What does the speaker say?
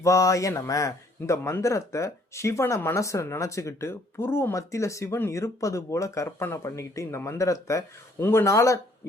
சிவாய நம. இந்த மந்திரத்தை சிவனை மனசுல நினச்சிக்கிட்டு புருவ மத்தியில சிவன் இருப்பது போல கற்பனை பண்ணிக்கிட்டு இந்த மந்திரத்தை உங்களால.